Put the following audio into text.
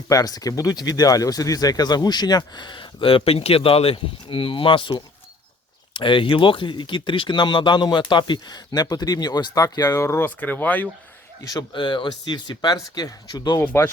Персики будуть в ідеалі. Ось дивіться, яке загущення. Пеньки дали масу гілок, які трішки нам на даному етапі не потрібні. Ось так я його розкриваю. І щоб ось ці всі персики чудово бачили.